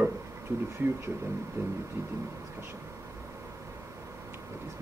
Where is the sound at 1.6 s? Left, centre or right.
Right.